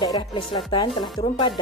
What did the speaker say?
Daerah Perlis Selatan telah turun padang.